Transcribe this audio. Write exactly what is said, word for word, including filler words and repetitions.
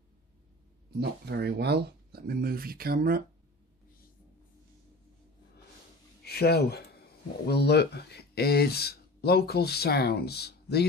Not very well. Let me move your camera. So, what we'll look is local sounds. These